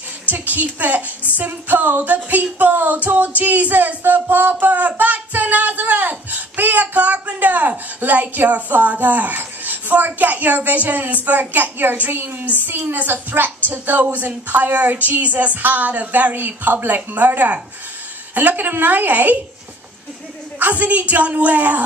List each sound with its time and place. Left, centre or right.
0.3 s speech: right
4.6 s speech: right
20.5 s speech: right